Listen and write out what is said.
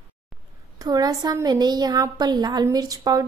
थोड़ा सा मैंने यहाँ पर लाल मिर्च पाउडर।